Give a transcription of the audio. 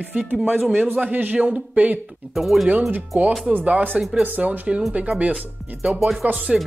Fique mais ou menos na região do peito. Então, olhando de costas, dá essa impressão de que ele não tem cabeça. Então pode ficar sossegado.